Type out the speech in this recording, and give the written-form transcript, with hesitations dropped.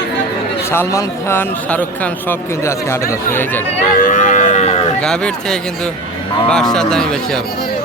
সালমান খান, শাহরুখ খান সব কিন্তু আজকে হাটে দর্শক। এই যে গাভীর থেকে কিন্তু বাদশার দামই বেশি হবে।